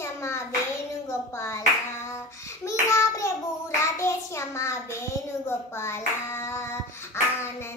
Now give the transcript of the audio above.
Shyama Venugopala, Meera Prabhu Radhe Shyama Venugopala. Ananda.